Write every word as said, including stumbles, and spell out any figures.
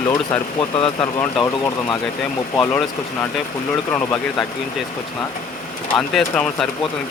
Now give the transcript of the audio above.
Load సరిపోతుందా సరిపోతుందా doubt కొడుతుంది నాకైతే. ముప్పై లోడ్ వేసుకొచ్చిన, అంటే ఫుల్ లోడ్కి రెండు బకెట్ తగ్గించి వేసుకొచ్చిన, అంతే వేసుకున్నాము, సరిపోతుంది.